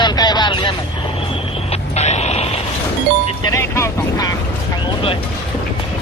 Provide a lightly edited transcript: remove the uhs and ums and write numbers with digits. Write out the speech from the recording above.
ใกล้บ้านเรือน จะได้เข้าสองทางทางนู้นด้วย